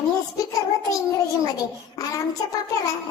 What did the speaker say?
आणि हे स्पीकर होतं इंग्रजीमध्ये आणि आमच्या पप्प्याला.